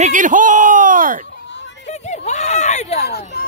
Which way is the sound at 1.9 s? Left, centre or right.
Left.